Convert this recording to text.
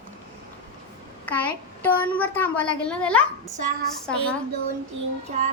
काय टर्नवर थांबावं लागेल ना त्याला? सहा. सहा. एक, दोन, तीन, चार.